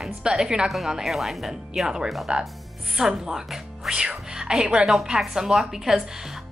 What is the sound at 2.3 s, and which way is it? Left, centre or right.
Speech, right.